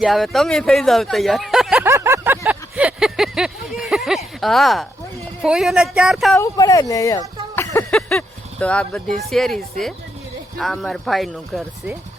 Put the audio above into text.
હવે તમે થઈ જાવ તૈયાર. હા, ફોયુને ચાર થવું પડે ને એમ. તો આ બધી શેરી છે. આ મારા ભાઈનું ઘર છે.